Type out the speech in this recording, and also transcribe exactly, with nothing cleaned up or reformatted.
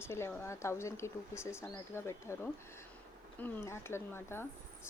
థౌజండ్కి two pieces అన్నట్టుగా పెట్టారు అట్లనమాట.